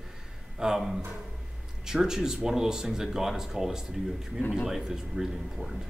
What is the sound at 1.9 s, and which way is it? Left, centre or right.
Speech, centre.